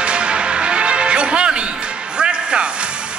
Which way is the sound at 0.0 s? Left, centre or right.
Right.